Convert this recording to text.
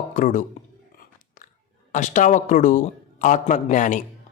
అష్టావక్రుడు ఆత్మజ్ఞాని.